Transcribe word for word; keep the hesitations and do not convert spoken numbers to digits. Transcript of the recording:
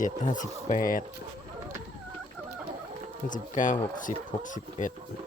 จ็ดห้าสิบแปด ห้าสิบเก้าหกสิบหกสิบเอ็ด